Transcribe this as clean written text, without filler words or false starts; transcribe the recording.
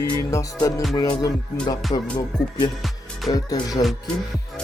I następnym razem na pewno kupię te żelki.